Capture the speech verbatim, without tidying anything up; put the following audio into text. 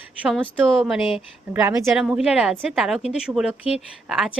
সমস্ত মানে গ্রামের যারা মহিলারা আছে তারাও কিন্তু শুভলক্ষ্মীর আচার।